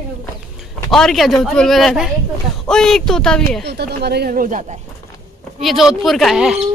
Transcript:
और क्या जोधपुर में रहता है? और एक तोता भी है। तोता तो हमारे घर रोज आता है। ये जोधपुर का है।